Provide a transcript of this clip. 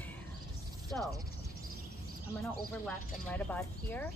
So I'm gonna overlap them right about here.